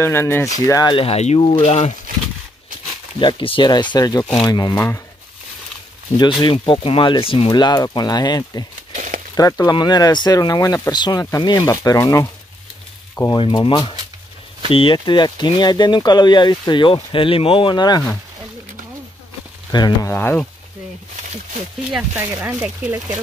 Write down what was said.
Una necesidad les ayuda. Ya quisiera ser yo como mi mamá. Yo soy un poco más disimulado con la gente. Trato la manera de ser una buena persona también, va, pero no como mi mamá. Y este de aquí ni de nunca lo había visto yo. ¿Es limón o naranja? Es limón. Pero no ha dado. Sí, es que sí, ya está grande. Aquí le quiero.